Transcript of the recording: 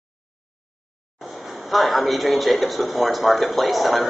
Hi, I'm Adrian Jacobs with Lawrence Marketplace, and I'm